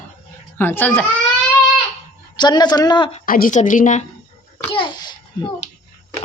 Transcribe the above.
हां, चल जा, चल ना, चल ना, आजी चलली ना.